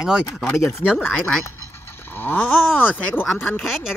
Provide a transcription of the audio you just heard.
Ơi. Rồi bây giờ sẽ nhấn lại các bạn. Ồ, sẽ có một âm thanh khác nha.